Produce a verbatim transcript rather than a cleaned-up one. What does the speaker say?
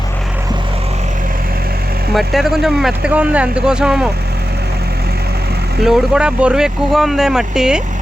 మట్టి అయితే కొంచెం మెత్తగా ఉంది, అందుకోసమేమో లోడ్ కూడా బరువు ఎక్కువగా ఉంది మట్టి.